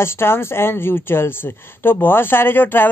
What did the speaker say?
Customs and rituals. तो बहुत सारे जो ट्राइबल।